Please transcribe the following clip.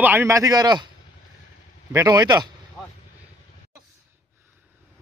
अब हामी माथि गएर भेटौँ है त।